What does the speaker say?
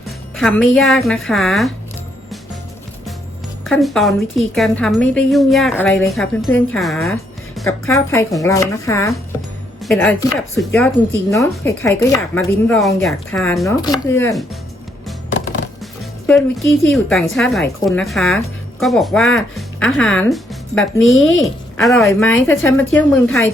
ทำไม่ยากนะคะ ขั้นตอนวิธีการทำไม่ได้ยุ่งยากอะไรเลยค่ะเพื่อนๆค่ะกับข้าวไทยของเรานะคะ เป็นอะไรที่แบบสุดยอดจริงๆเนาะใครๆก็อยากมาลิ้มลองอยากทานเนาะเพื่อนๆ เพื่อนวิกกี้ที่อยู่ต่างชาติหลายคนนะคะ ก็บอกว่าอาหารแบบนี้อร่อยไหมถ้าฉันมาเที่ยวเมืองไทย